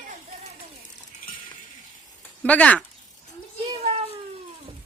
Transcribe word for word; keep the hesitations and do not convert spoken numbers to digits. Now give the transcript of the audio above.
बघा.